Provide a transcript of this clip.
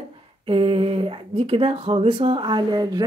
دي كده خالصة على.